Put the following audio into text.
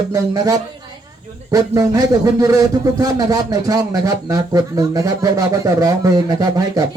หนึ่งนะครับ กดหนึ่งให้กับคุณยูโรทุกๆท่านนะครับ ในช่องนะครับนะกดหนึ่งนะครับพวกเราก็จะร้องเพลงนะครับให้กับ